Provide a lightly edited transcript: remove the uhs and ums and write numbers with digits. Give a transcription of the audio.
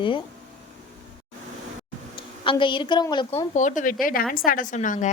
அங்கே இருக்கிறவங்களுக்கும் போட்டு விட்டு டான்ஸ் ஆட சொன்னாங்க.